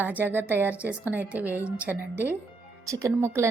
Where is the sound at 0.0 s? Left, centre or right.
Right.